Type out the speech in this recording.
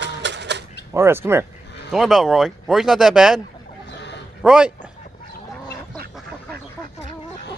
Juarez, come here. Don't worry about Roy. Roy's not that bad. Roy!